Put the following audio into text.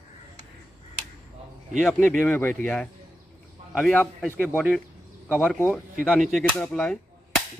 ये अपने वे में बैठ गया है। अभी आप इसके बॉडी कवर को सीधा नीचे की तरफ लाएं।